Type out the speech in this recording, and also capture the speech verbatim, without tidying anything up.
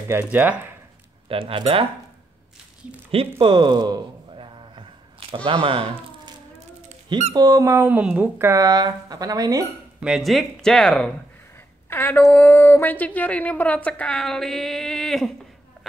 Gajah dan ada hippo. Nah, pertama, hippo mau membuka apa nama ini? Magic chair. Aduh, magic chair ini berat sekali.